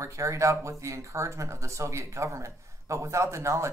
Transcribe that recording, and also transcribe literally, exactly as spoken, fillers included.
Were carried out with the encouragement of the Soviet government, but without the knowledge.